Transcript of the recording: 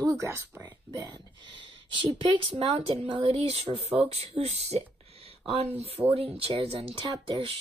Bluegrass band. She picks mountain melodies for folks who sit on folding chairs and tap their